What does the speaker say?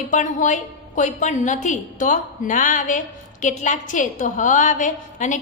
પણ હોય, કોઈ પણ નથી તો ના આવે, કેટલાક છે તો હ આવે અને.